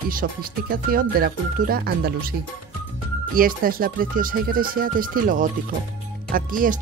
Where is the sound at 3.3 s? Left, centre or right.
Right.